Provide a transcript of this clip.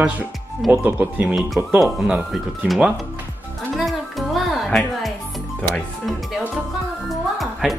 歌手、男チーム1個と女の子1個チームは？女の子は TWICE。 TWICE。うん、で、男の子は、はい。